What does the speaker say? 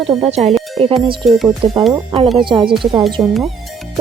তোমরা চাইলে এখানে স্টে করতে পারো, আলাদা চার্জ আছে তার জন্য। তো।